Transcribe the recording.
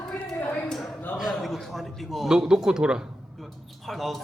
이거 다리 이거 놓고 돌아. 이거 팔 나와도.